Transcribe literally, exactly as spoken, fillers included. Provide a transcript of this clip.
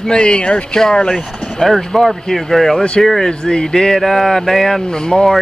Me, there's Charlie, there's barbecue grill. This here is the Dead Eye Dan Memorial.